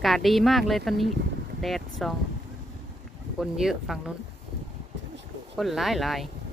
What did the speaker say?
ากาศดีมากเลยตอนนี้ แดดส่อง คนเยอะฝั่งนู้น คนหลายหลาย